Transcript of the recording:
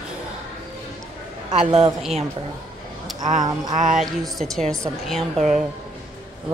I love amber. I used to tear some amber.